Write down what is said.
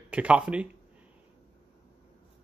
Cacophony.